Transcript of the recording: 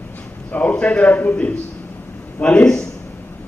So outside there are two things. One is